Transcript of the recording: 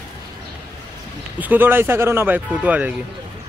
उसको थोड़ा ऐसा करो ना भाई, फोटो आ जाएगी।